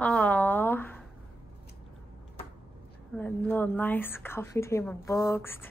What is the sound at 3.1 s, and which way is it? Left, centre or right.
A woman's voice, centre.